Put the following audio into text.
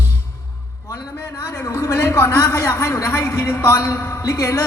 พอแล้วนะแม่นะ เดี๋ยวหนูขึ้นไปเล่นก่อนนะใครอยากให้หนูได้ให้อีกทีหนึ่งตอนลิเกเลิก